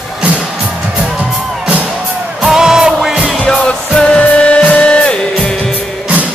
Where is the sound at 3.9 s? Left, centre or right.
Left.